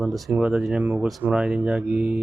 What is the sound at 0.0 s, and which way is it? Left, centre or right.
Speech, centre.